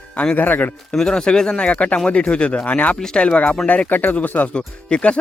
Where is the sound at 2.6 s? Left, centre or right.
Left.